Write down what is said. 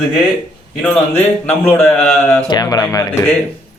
இன்னொன்று வந்து நம்மளோட சொந்த கேமராமேனுக்கு. பயன்பாட்டுக்கு.